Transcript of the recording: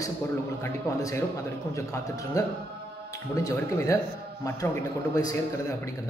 பொருள் உங்களுக்கு கண்டிப்பாக வந்து சேரும். அது வரைக்கும் கொஞ்சம் காத்துட்ருங்க. முடிஞ்ச வரைக்கும் இதை மற்றவங்ககிட்ட கொண்டு போய் சேர்க்கிறது அப்படிங்கிறது.